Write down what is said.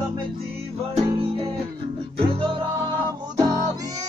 ކަމެއް ތިވަނީއޭ. ގެދޮރާ މުދާ ވީ.